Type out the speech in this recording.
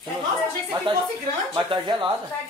Nossa, achei que isso aqui fosse grande. Mas tá gelada.